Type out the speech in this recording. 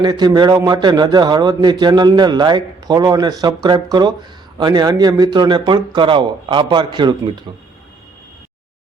મેળવવા માટે નજર હળવદની ચેનલને લાઇક, ફોલો અને સબસ્ક્રાઈબ કરો અને અન્ય મિત્રોને પણ કરાવો. આભાર ખેડૂત મિત્રો.